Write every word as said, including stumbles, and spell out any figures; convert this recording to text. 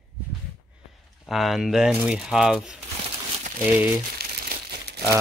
And then we have a